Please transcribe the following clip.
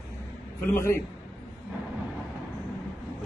في المغرب.